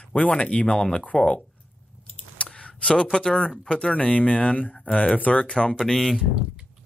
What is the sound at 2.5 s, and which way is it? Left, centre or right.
Speech, left.